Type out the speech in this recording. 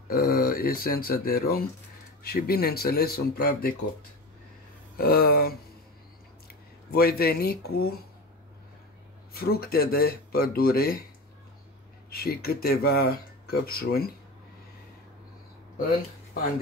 Esență de rom și, bineînțeles, un praf de copt. Voi veni cu fructe de pădure și câteva căpșuni în.